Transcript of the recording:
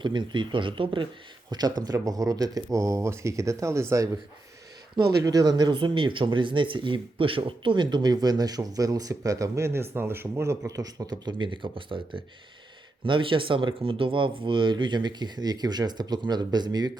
Теплообмінник тоді теж добре, хоча там треба городити ого, скільки деталей зайвих. Ну, але людина не розуміє, в чому різниця, і пише, от то він думає, винайшов велосипед, а ми не знали, що можна проточного теплообмінника поставити. Навіть я сам рекомендував людям, які вже з теплоакумулятор без МВК,